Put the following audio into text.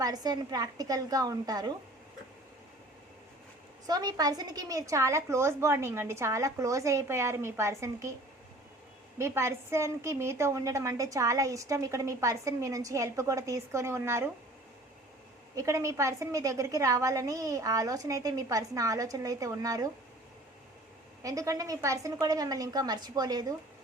Person ప్రాక్టికల్గా ఉంటారు. So మీ పర్సన్కి మీరు చాలా క్లోజ్ బాండింగ్ అండి, చాలా క్లోజ్ అయిపోయారు మీ పర్సన్కి. మీ పర్సన్కి మీతో ఉండడం అంటే చాలా ఇష్టం. ఇక్కడ మీ పర్సన్ మీ నుంచి హెల్ప్ కూడా తీసుకొని ఉన్నారు. ఇక్కడ మీ పర్సన్ మీ దగ్గరికి రావాలని ఆలోచన అయితే మీ పర్సన్ ఆలోచనలు అయితే ఉన్నారు. ఎందుకంటే మీ పర్సన్ కూడా మిమ్మల్ని ఇంకా మర్చిపోలేదు.